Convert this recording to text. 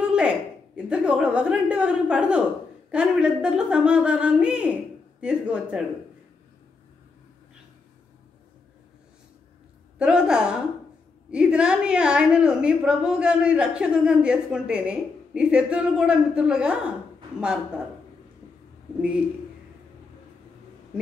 శత్రువులే, ఇద్దరికి ఒకరంటే ఒకరికి పడదు, కానీ వీళ్ళిద్దరిలో సమాధానాన్ని తీసుకువచ్చాడు. తర్వాత ఈ దినాన్ని ఆయనను నీ ప్రభువుగాను నీ రక్షకుగాను చేసుకుంటేనే నీ శత్రువులు కూడా మిత్రులుగా మారుతారు. నీ